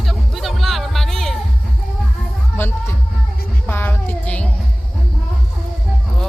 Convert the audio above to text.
พี่ต้องลากมันมานี่ มันติด ปลามันติดจริง โอ้